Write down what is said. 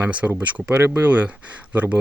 На м'ясорубочку перебили, зробили.